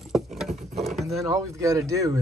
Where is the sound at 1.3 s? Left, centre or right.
Centre.